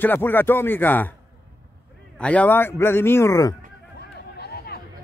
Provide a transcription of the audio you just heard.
La pulga atómica. Allá va Vladimir.